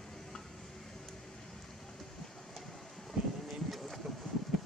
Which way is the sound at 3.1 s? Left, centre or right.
Centre.